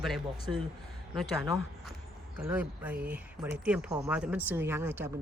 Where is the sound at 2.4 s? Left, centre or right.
Centre.